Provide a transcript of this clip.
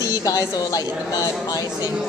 See you guys all like in the mud fighting.